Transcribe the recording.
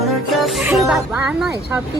คือแบบว่าหน่อยชอบกิน